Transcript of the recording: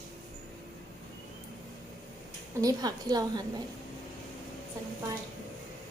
อันนี้ผักที่เราหั่นไว้ ใส่ลงไป